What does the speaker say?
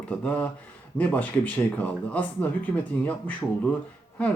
Ortada, ne başka bir şey kaldı. Aslında hükümetin yapmış olduğu her